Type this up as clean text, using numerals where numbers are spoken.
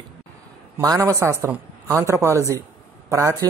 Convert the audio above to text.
మానవ శాస్త్రం ఆంథ్రోపాలజీ ప్రాచీన.